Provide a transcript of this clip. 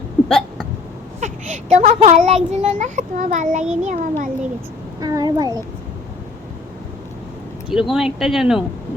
তোমার ভালো লাগছিল না? তোমার ভালো লাগেনি? আমার ভালো লেগেছে। আমারও ভালো লেগেছে। কিরকম একটা যেন।